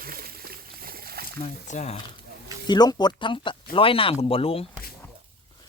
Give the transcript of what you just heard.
มาจ้า สิลงปลดทั้งลอยน้ำพุ่นบ่ลุง